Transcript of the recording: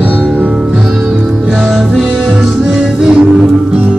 Love is living.